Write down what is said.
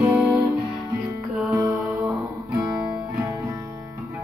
Let you go.